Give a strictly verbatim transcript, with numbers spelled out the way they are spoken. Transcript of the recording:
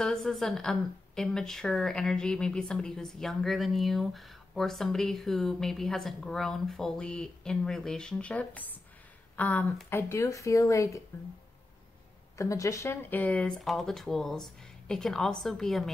So this is an um, immature energy, maybe somebody who's younger than you, or somebody who maybe hasn't grown fully in relationships. Um, I do feel like the Magician is all the tools. It can also be a